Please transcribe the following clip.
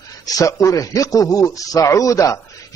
سأرهقه صعودا.